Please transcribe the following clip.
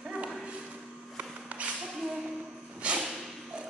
Come here, boy. Come here.